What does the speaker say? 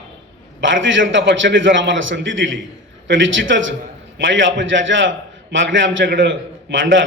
भारतीय जनता पक्षाने जर आम्हाला संधी दिली तर निश्चितच माई, आपण ज्या ज्या मागण्या आमच्याकडं मांडाल.